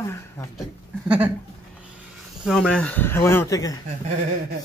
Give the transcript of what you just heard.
No, man, I went ticket.